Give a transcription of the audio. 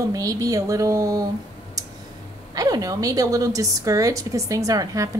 maybe a little, I don't know, maybe a little discouraged because things aren't happening.